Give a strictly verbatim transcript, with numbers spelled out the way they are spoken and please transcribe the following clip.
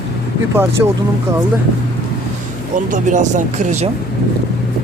Bir parça odunum kaldı. Onu da birazdan kıracağım.